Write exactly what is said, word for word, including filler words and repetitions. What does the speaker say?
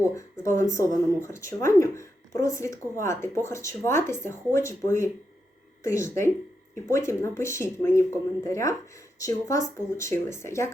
Збалансованому харчуванню, прослідкувати, похарчуватися хоч би тиждень, і потім напишіть мені в коментарях, чи у вас вийшло. Як.